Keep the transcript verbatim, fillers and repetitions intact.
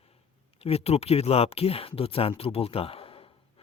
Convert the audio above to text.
Від трубки від лапки до центру болта.